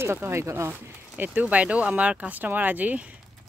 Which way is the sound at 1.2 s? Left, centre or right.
Right.